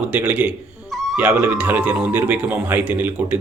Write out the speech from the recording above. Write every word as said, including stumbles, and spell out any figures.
ಹುದ್ದೆಗಳಿಗೆ ಯಾವೆಲ್ಲ ವಿದ್ಯಾರ್ಹತೆಯನ್ನು ಹೊಂದಿರಬೇಕೆಂಬ ಮಾಹಿತಿಯನ್ನು ಇಲ್ಲಿ ಕೊಟ್ಟಿದ್ದಾರೆ.